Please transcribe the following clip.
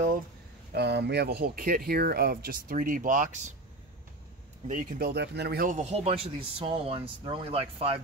We have a whole kit here of just 3D blocks that you can build up. And then we have a whole bunch of these small ones. They're only like $5.